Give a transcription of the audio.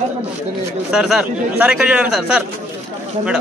Sir sir sir ఇక్కడ చూడండి sir. Sir madam.